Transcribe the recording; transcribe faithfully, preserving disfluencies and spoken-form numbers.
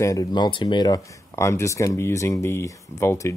Standard multimeter. I'm just going to be using the voltage.